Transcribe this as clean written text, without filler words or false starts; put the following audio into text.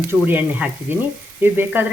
ಚೂರು ಎಣ್ಣೆ ಹಾಕಿದ್ದೀನಿ. ನೀವು ಬೇಕಾದರೆ.